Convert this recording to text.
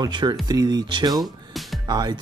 Launcher 3D Chill. It's